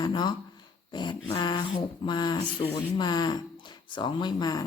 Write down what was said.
เนาะ8มา6มา0มา2ไม่มา